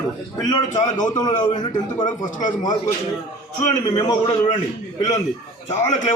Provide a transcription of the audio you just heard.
పిల్లోడు చాలా గౌతమ్లో చదివిండు, 10th వరకు ఫస్ట్ క్లాస్ మార్కులు వచ్చినాయి. చూడండి, మీ మెమో కూడా చూడండి, పిల్లోంది చాలా క్లెవర్.